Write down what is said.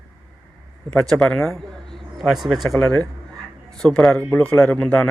பச்சை பாருங்கள், பாசி பச்சை கலரு சூப்பராக இருக்குது. ப்ளூ கலரு முந்தானை.